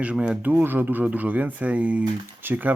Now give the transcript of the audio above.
Mierzimy je dużo, dużo, dużo więcej. Ciekawe.